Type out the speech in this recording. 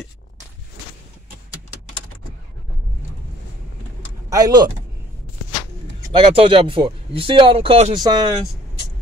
Hey, look. Like I told y'all before, if you see all them caution signs,